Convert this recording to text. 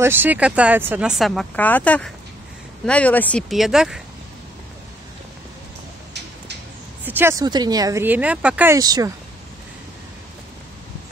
Малыши катаются на самокатах, на велосипедах. Сейчас утреннее время, пока еще.